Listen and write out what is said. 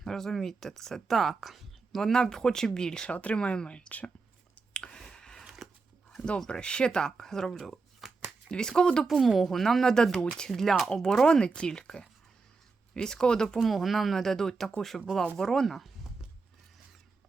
Розумієте це. Так. Вона хоче більше, отримає менше. Добре, ще так зроблю. Військову допомогу нам нададуть для оборони тільки. Військову допомогу нам нададуть таку, щоб була оборона.